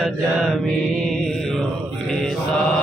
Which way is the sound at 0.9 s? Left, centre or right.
Centre.